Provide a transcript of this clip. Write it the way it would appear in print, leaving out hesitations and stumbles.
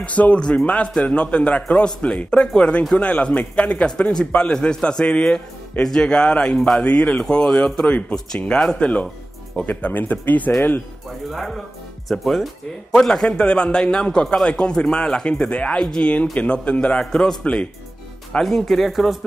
Souls Remastered no tendrá crossplay. Recuerden que una de las mecánicas principales de esta serie es llegar a invadir el juego de otro y pues chingártelo. O que también te pise él. O ayudarlo. ¿Se puede? Sí. Pues la gente de Bandai Namco acaba de confirmar a la gente de IGN que no tendrá crossplay. ¿Alguien quería crossplay?